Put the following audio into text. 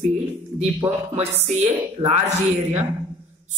Speed, the pump must see a large area.